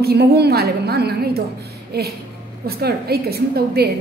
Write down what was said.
ꯃꯑꯣꯡ ꯃꯥꯜꯂꯦꯕ ꯃꯥꯅ ꯉꯥꯡꯉꯛꯏꯗꯣ꯫ "ꯑꯦ ꯑꯣꯁꯀꯔ, ꯑꯩ ꯀꯩꯁꯨꯝ ꯇꯧꯗꯦ꯫